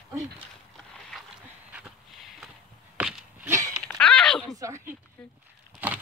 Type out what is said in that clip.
Ow! I'm sorry.